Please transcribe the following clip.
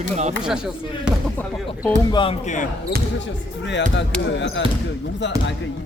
러브샷이었어. 포옹과 함께. 러브샷이었어. 둘의 약간 그 용사 아그.